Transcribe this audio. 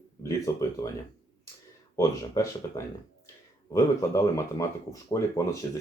Бліц-опитування. Отже, перше питання. Ви викладали математику в школі понад 60